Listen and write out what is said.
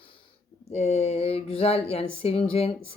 Güzel yani sevineceğin.